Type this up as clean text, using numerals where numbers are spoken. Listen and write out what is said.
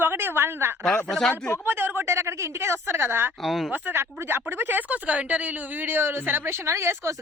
ఒకటి వాళ్ళని ప్రశాంత్ పోకపోతే ఎవరు కొట్టారు అక్కడికి? ఇంటికి వస్తారు కదా, అవును. వస్తారు. అప్పుడు పోయి చేసుకోవచ్చు కదా, ఇంటర్వ్యూలు, వీడియోలు, సెలబ్రేషన్ అని చేసుకోవచ్చు.